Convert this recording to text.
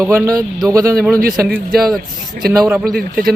दोघं जण मिळून जी संधी ज्या चिन्हावर आपल्याला त्याच्या.